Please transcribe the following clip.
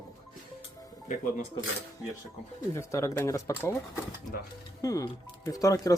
Прикладно сказав віршиком. Вівторок — день розпаковок. Да. Вівторок і.